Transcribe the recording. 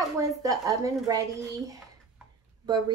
That was the oven ready burrito.